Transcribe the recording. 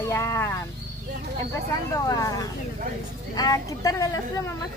Ya empezando a quitarle las plumas más.